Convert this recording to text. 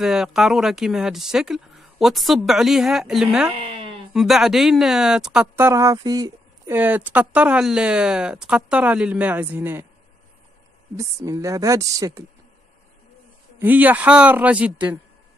قارورة كيما هذا الشكل وتصب عليها الماء، من بعدين تقطرها للماعز هنا. بسم الله، بهذا الشكل. هي حارة جدا.